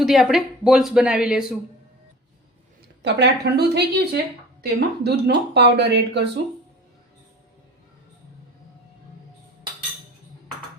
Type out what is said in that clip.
સુધી આપણે બોલ્સ બનાવી લેશું. તો આપણે આ ઠંડુ થઈ ગયું છે, તો એમાં દૂધનો પાવડર એડ કરશું.